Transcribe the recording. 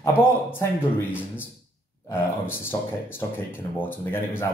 I bought 10 Good Reasons, obviously Stock Aitken and Waterman. Again, it was